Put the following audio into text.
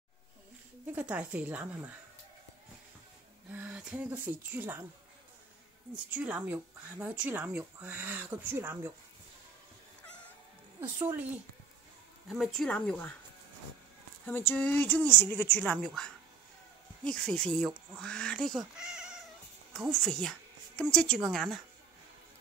呢個大肥腩係嘛？啊，睇呢個肥豬腩，豬腩肉係咪？豬腩肉啊，個豬腩肉。Sorry，係咪豬腩肉啊？係咪最中意食呢個豬腩肉啊？呢個肥肥肉，哇！呢個好肥啊！咁遮住個眼啊！